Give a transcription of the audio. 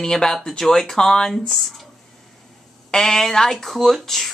About the Joy-Cons, and I could